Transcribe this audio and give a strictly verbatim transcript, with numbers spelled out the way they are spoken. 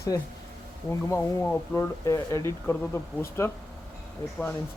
ઊંઘમાં હું upload edit કરતો હતો પોસ્ટર, એ પણ.